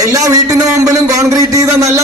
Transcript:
എല്ലാ വീട്ടിന് മുമ്പിലും കോൺക്രീറ്റ് ചെയ്ത നല്ല